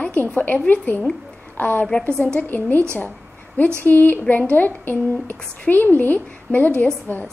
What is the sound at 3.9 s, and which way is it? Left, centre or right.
A woman's voice, left.